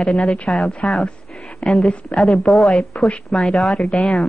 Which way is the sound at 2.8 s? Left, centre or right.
Left.